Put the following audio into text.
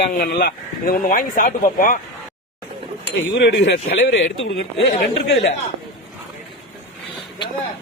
நல்லா இதை ஒண்ணு வாங்கி சாப்பிட்டு பார்ப்போம். இவரு எடுக்கிற தலைவரை எடுத்து கொடுங்க. ரெண்டு இருக்குது இதுல.